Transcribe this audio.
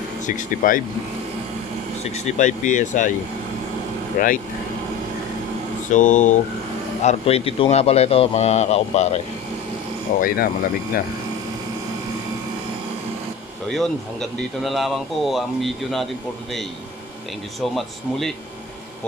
65. 65 PSI. Right? So, R22 nga pala ito, mga kakumpare. Okay na, malamig na. So yun, hanggang dito na lamang po ang video natin for today. Thank you so much muli.